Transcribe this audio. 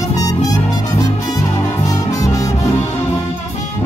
(no speech)